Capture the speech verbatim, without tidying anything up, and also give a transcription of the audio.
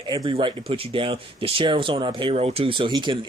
Every right to put you down. The sheriff's on our payroll too, so he can.